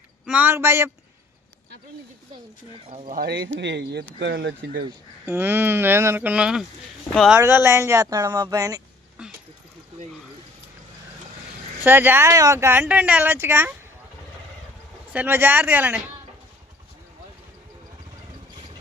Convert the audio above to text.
మామూలుగా బాయ్ చెప్పు. ఎత్తుకొని వచ్చిండు. ఏందనుకున్నా, వాడుగా లైన్ చేస్తున్నాడు మా అబ్బాయిని. సరే జాగ్రత్త, ఒక గంట ఉండి వెళ్ళొచ్చుగా. సరే, మా జాగ్రత్తగా వెళ్ళండి.